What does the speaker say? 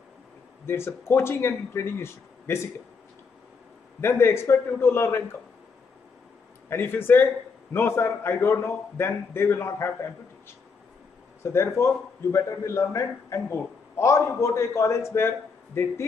There's a coaching and training institute, basically. Then they expect you to learn and come. And if you say, no sir, I don't know, then they will not have time to teach. So therefore, you better be learned and go. Or you go to a college where they teach.